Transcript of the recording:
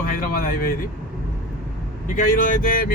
Hyderabad highway ఇది. ఇక ఈరోజు అయితే మీ